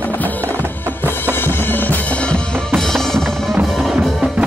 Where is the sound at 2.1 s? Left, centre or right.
Left.